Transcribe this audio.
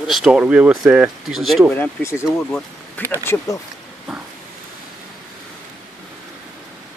Start away with decent stuff. With them pieces of wood, what Peter chipped off.